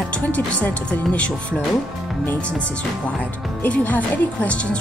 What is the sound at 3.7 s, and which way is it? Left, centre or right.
Speech, left.